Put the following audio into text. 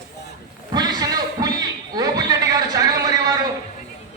పులి ఓబుల్రెడ్డి గారు చాగలమర్రి వారు.